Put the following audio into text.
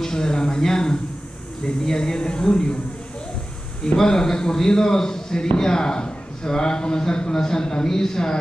8 de la mañana del día 10 de julio. Igual el recorrido sería, se va a comenzar con la Santa Misa.